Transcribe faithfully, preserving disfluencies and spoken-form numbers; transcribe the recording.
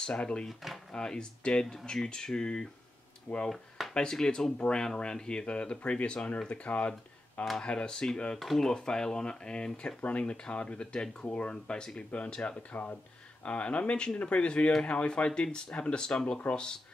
Sadly, uh, is dead due to, well, basically it's all brown around here. The, the previous owner of the card uh, had a, C a cooler fail on it and kept running the card with a dead cooler and basically burnt out the card. Uh, and I mentioned in a previous video how if I did happen to stumble across